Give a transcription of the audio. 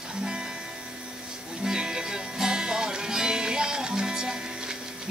Úgy tűngökö a barna éjjel arcán.